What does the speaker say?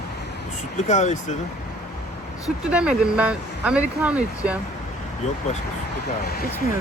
Sütlü kahve istedim. Sütlü demedim ben. Americano içeceğim. Yok başka sütlü kahve. İçmiyorum.